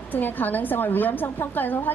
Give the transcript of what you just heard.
등의 가능성을 위험성 평가에서.